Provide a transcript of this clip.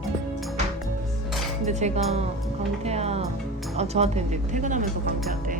근데 제가 광태야, 저한테 이제 퇴근하면서 광태한테.